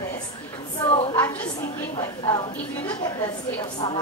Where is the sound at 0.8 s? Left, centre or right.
Left.